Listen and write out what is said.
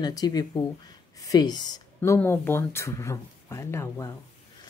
Tiv people face. No more born to run. Wàhálà wà o.